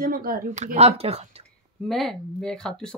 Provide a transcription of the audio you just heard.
मैं खा रही हूँ, ठीक है। आप क्या खाते हो? मैं खाती हूँ।